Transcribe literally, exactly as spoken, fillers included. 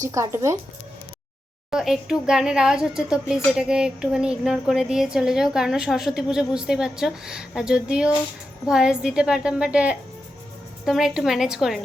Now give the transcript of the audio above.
কাটবে। তো একটু গানের আওয়াজ হচ্ছে, তো প্লিজ এটাকে একটুখানি ইগনোর করে দিয়ে চলে যাও, কারণ সরস্বতী পুজো বুঝতেই পারছো। আর যদিও ভয়েস দিতে পারতাম, বাট তোমরা একটু ম্যানেজ করে নিও।